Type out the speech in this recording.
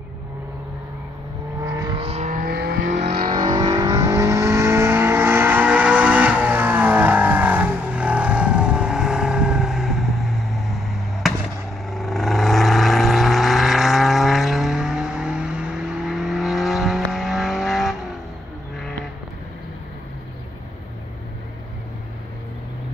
(no speech)